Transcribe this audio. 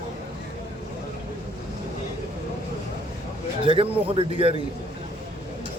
జగన్మోహన్ రెడ్డి గారి.